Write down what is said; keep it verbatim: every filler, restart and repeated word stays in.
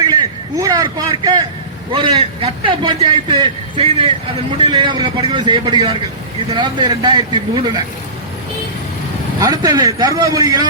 ஊரார் பார்க்க ஒரு கட்ட பஞ்சாயத்து செய்து அதன் முன்னிலையில் அவர்கள் படுகொலை செய்யப்படுகிறார்கள். இது நடந்த இரண்டாயிரத்தி மூணுல. அடுத்தது தர்மபுரி.